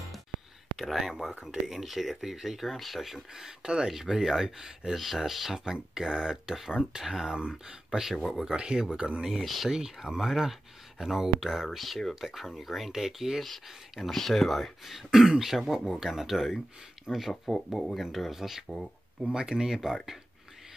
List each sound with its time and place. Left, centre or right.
0.7 s speech: centre
3.3 s speech: centre
4.9 s speech: centre
8.2 s speech: centre
8.5 s speech: right
9.4 s speech: centre
9.7 s speech: centre